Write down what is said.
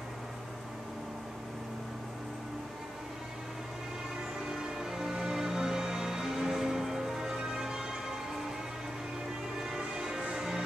(no speech)